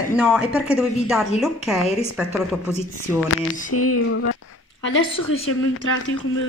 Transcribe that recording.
No, è perché dovevi dargli l'ok rispetto alla tua posizione. Sì, vabbè. Adesso che siamo entrati, come